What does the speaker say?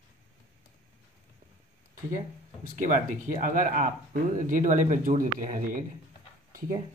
ठीक है। उसके बाद देखिए अगर आप रेड वाले पर जोड़ देते हैं रेड, ठीक है।